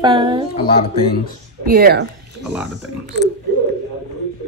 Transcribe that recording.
Fine. A lot of things. Yeah. A lot of things.